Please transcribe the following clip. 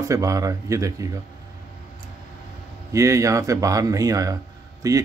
से बाहर आए, ये देखिएगा, ये यहाँ से बाहर नहीं आया। तो ये।